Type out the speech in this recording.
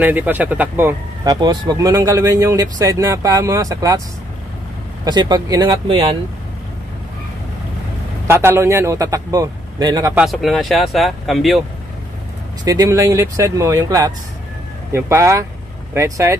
Na hindi pa siya tatakbo. Tapos, wag mo nang galawin yung left side na paa mo sa clutch. Kasi pag inangat mo yan, tatalon yan o tatakbo. Dahil nakapasok na nga siya sa cambio. Steady mo lang yung left side mo, yung clutch. Yung paa, right side.